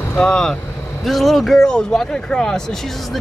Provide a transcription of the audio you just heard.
This little girl was walking across, and she's just the